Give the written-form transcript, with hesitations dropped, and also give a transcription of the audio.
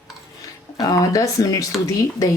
10 minute સુધી દહીં.